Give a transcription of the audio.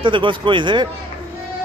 To go school, is it?